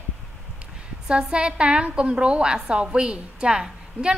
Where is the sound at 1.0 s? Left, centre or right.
Centre.